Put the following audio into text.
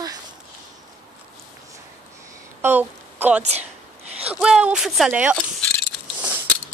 Oh God. Well, we'll fix that later.